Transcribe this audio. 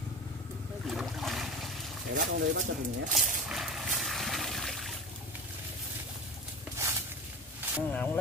Để bắt con đi, bắt cho thì nhẹ. Nào.